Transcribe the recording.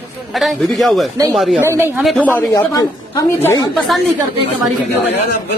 हटाएं। बीबी क्या हुआ है? क्यों मारी आप? नहीं, हमें क्यों मारी आप? हम पसंद नहीं करते कि हमारी वीडियो बने।